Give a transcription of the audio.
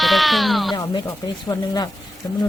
ไปได้ครึ่งหนึ่งแล้ว เอาเม็ดออกไปส่วนหนึ่งแล้ว เดี๋ยวแม่นุ